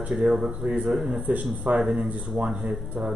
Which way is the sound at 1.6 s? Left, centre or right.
Right.